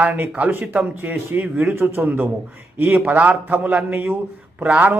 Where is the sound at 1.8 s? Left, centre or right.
Right.